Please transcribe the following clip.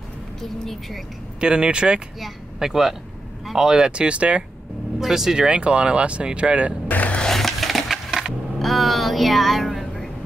Get a new trick. Get a new trick? Yeah. Like what? Ollie that two stair? Wait. Twisted your ankle on it last time you tried it. Oh, yeah, I remember.